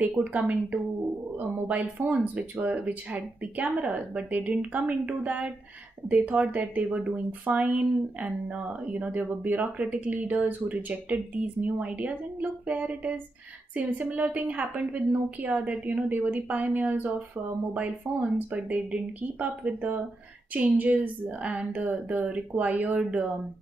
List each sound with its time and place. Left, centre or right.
0.2 s speech: right